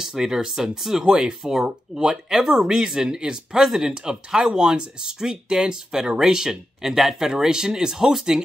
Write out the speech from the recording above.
Legislator Sun Zihui, for whatever reason, is president of Taiwan's Street Dance Federation. And that federation is hosting